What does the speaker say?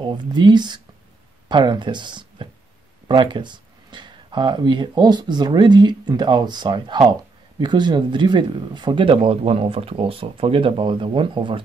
Of these parentheses, the brackets, we also is already in the outside. How? Because you know the derivative, forget about 1 over 2 also, forget about the 1 over.